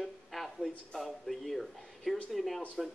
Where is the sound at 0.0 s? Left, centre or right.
Centre.